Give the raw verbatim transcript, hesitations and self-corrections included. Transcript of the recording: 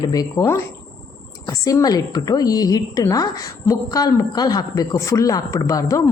ಇಡಬೇಕು. ಸಿಮ್ಮಲ್ಲಿ ಇಟ್ಬಿಟ್ಟು ಈ ಹಿಟ್ಟನ್ನ ಮುಕ್ಕಾಲು ಮುಕ್ಕಾಲು ಹಾಕಬೇಕು, ಫುಲ್ ಹಾಕ್ಬಿಡ್ಬಾರ್ದು.